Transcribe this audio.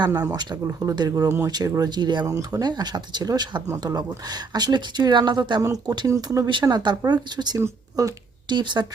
রান্নার মশলাগুলো, হলুদের গুঁড়ো, মরিচের গুঁড়ো, জিরে এবং ধনে, আর সাথে ছিল স্বাদ মতো লবণ। আসলে খিচুড়ি রান্না তো তেমন কঠিন কোনো বিষয় না, তারপরেও কিছু সিম্পল টিপস আর